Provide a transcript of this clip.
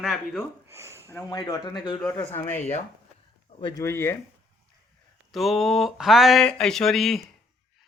આપી દો અને હું મારી ડોટરને કહ્યું, ડોટર, સામે આવી જાઓ. હવે જોઈએ તો, હાય ઐશ્વરી.